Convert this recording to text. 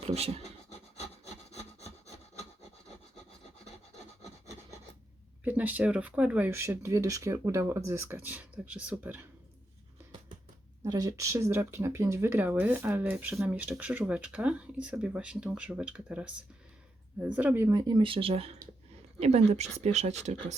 Plusie. 15 euro wkładła, już się dwie dyszki udało odzyskać, także super. Na razie 3 zdrapki na 5 wygrały, ale przed nami jeszcze krzyżóweczka i sobie właśnie tą krzyżóweczkę teraz zrobimy i myślę, że nie będę przyspieszać, tylko